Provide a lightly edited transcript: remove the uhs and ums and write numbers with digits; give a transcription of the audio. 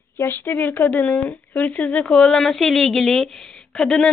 Yaşlı bir kadının hırsızı kovalaması ile ilgili kadının.